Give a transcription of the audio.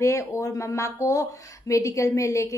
और मम्मा को मेडिकल में लेके।